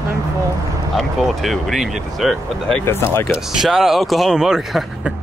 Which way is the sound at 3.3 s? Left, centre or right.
Centre.